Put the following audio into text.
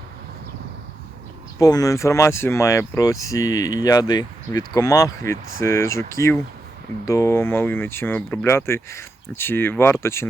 Повну інформацію має про ці яди від комах, від жуків до малини, чим обробляти, чи варто, чи